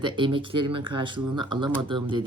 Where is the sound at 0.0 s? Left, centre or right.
Centre.